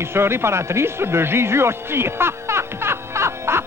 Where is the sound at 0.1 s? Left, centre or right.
Right.